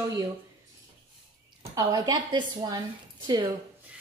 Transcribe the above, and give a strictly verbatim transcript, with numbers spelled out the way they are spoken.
You. Oh, I got this one too.